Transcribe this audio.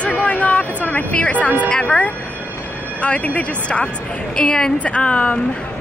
Are going off. It's one of my favorite sounds ever. Oh, I think they just stopped. And